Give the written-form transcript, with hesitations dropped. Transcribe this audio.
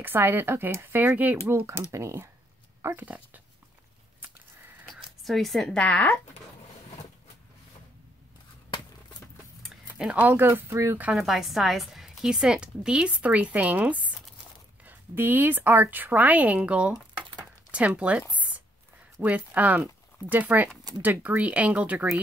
Excited. Okay, Fairgate Rule Company, architect. So he sent that. And I'll go through kind of by size. He sent these three things. These are triangle templates with different degree, angle degree.